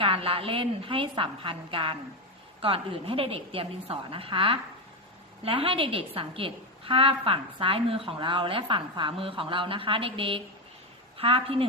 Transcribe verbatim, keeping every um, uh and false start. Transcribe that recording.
การละเล่นให้สัมพันธ์กัน ก่อนอื่นให้เด็กๆเตรียมดินสอนะคะ และให้เด็กๆสังเกตภาพฝั่งซ้ายมือของเราและฝั่งขวามือของเรานะคะ เด็กๆ ภาพที่